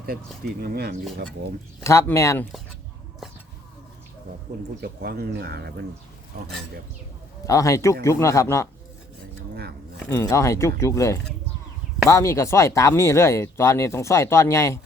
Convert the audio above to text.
แต่ตีนงามๆอยู่ครับผม ครับแมน ขอบคุณผู้เจ้าของเนื้อล่ะเพิ่นเอาให้แบบ เอาให้จุกๆเนาะครับเนาะ งามๆเนาะ เอาให้จุกๆเลย บ้ามีก็ซอยตามมีเลย ตอนนี้ต้องซอยตอนใหญ่